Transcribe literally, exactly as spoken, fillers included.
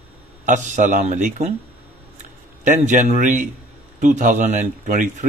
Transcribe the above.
Assalamu alaikum. ten January two thousand twenty-three.